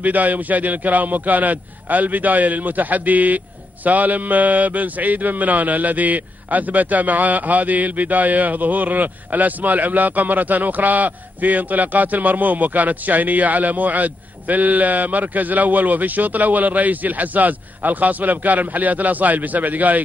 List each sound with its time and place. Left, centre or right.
0.0 s a man's voice: right